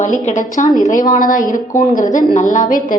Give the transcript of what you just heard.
வழி கிடைச்சா நிறைவானதாக இருக்குங்கிறது நல்லாவே.